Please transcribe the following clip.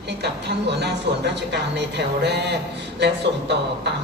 ให้กับท่านหัวหน้าส่วนราชการในแถวแรก และส่งต่อตาม